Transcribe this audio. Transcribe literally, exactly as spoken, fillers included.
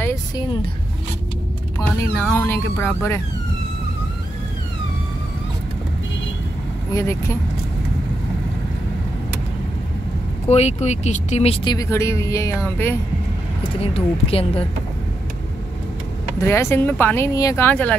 सिंध पानी ना होने के बराबर है। ये देखें, कोई कोई किश्ती मिश्ती भी खड़ी हुई है यहाँ पे इतनी धूप के अंदर। दरिया सिंध में पानी नहीं है, कहाँ चला।